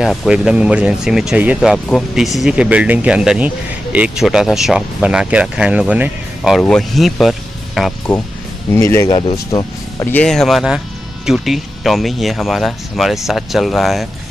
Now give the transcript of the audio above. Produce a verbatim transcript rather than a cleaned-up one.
आपको एकदम इमरजेंसी में चाहिए तो आपको टीसीजी के बिल्डिंग के अंदर ही एक छोटा सा शॉप बना के रखा है इन लोगों ने और वहीं पर आपको मिलेगा दोस्तों। और ये है हमारा क्यूटी टॉमी, ये हमारा हमारे साथ चल रहा है।